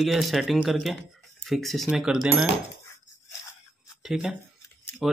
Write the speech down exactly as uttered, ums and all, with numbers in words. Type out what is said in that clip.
Setting करके fix इसमें कर देना है, ठीक है। और।